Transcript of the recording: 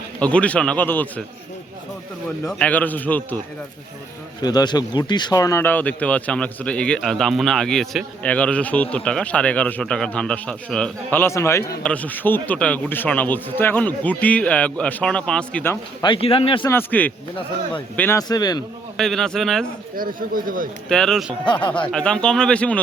ও, গুটি স্বর্ণা কত বলছে? 70 বললো। 1170। 1170। প্রিয় দর্শক, গুটি স্বর্ণাটাও দেখতে পাচ্ছি আমরা কিছুটা এগিয়ে, দাম মনে আগিয়েছে 1170 টাকা, 1150 টাকার ধানটা। ভালো আছেন ভাই? 1170 টাকা গুটি স্বর্ণা বলছে। তো এখন গুটি স্বর্ণা 5 কি দাম? ভাই, কি ধান নিয়ে আসছেন আজকে? বেনা 7। ভাই, বেনা 7 আজ 1300 কইছে ভাই। 1300। আর দাম কম না বেশি মনে?